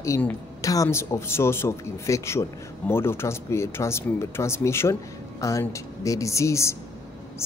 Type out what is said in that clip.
In terms of source of infection, mode of transmission, and the disease.